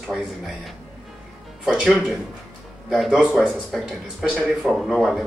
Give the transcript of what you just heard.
Twice in a year. For children, there are those who are suspected, especially from lower level.